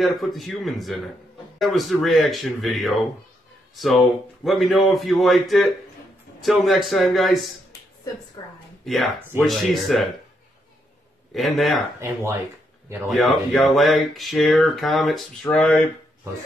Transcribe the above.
Got to put the humans in it. That was the reaction video. So let me know if you liked it. Till next time, guys. Subscribe. Yeah, what she said. And that. And like. You gotta like, yep, you gotta like, share, comment, subscribe. Post.